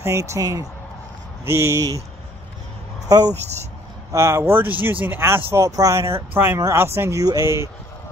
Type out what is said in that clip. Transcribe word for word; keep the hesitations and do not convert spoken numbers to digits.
Painting the posts. Uh, we're just using asphalt primer. Primer. I'll send you a